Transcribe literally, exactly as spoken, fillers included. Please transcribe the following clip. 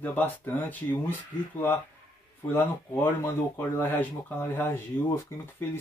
Bastante. Um inscrito lá foi lá no Core, mandou o Core lá reagir, meu canal, ele reagiu. Eu fiquei muito feliz.